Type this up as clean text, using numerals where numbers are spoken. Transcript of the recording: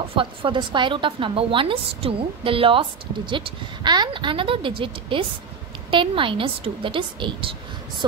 For the square root of number 1 is 2, the last digit, and another digit is 10 minus 2, that is 8. So